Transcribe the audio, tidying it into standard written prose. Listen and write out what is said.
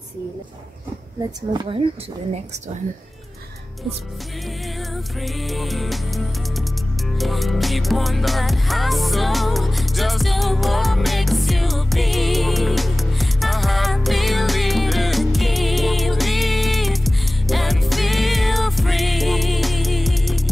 See, let's move on to the next one. Feel free. Keep on that hustle. Just do what makes you be a happy little kid. Live and feel free.